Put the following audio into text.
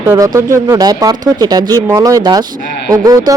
Ratanchandra রায়, Partha Chatterjee, Malay Das ও Gautam.